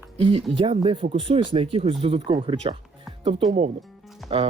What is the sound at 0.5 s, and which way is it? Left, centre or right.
Speech, centre.